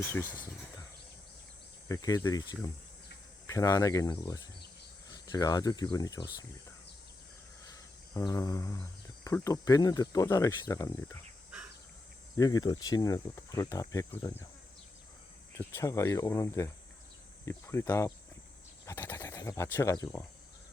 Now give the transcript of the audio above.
수 있었습니다. 개들이 지금 편안하게 있는 거 보세요. 제가 아주 기분이 좋습니다. 풀도 뱄는데 또 자라기 시작합니다. 여기도 진에도 풀을 다 뱄거든요. 저 차가 이리 오는데 이 풀이 다 바다다다다 받쳐가지고.